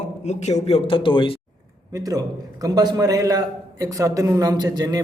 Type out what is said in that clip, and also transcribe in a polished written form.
મુખ્ય ઉપયોગ થતો હોય છે. મિત્રો, કંપાસમાં રહેલા એક સાધનનું નામ છે જેને